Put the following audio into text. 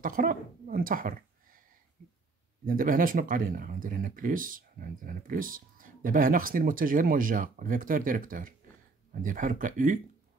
أخرى، انت حر. إذا دابا هنا شنو بقى لينا؟ غندير هنا plus، غندير هنا plus. دابا هنا خصني المتجهه الموجهة، ال vecteur directeur، غندير بحال هكا U.